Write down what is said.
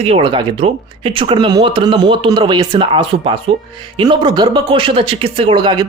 ಒಳಗಾಗಿದ್ರು, ಹೆಚ್ಚು ಕಡಿಮೆ 30ರಿಂದ 31ರ ವಯಸ್ಸಿನ ಆಸುಪಾಸು. ಇನ್ನೊಬ್ಬರು ಗರ್ಭಕೋಶದ ಚಿಕಿತ್ಸೆಗೆ ಒಳಗಾಗಿದ್ರು.